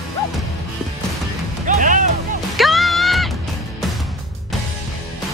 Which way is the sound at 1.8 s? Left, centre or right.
Centre.